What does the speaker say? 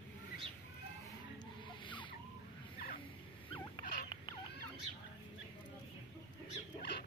(no speech)